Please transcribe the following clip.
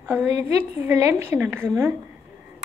Also ihr seht diese Lämpchen da drin.